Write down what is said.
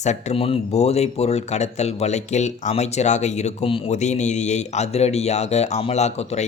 சற்று முன் போதைப் பொருள் கடத்தல் வழக்கில் அமைச்சராக இருக்கும் உதயநிதியை அதிரடியாக அமலாக்கத்துறை.